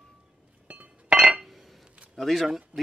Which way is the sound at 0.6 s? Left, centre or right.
Right.